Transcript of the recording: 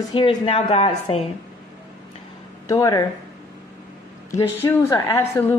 Here is now God saying, daughter, your shoes are absolutely